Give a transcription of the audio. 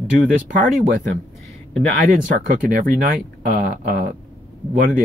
Do this party with him. And I didn't start cooking every night. One of the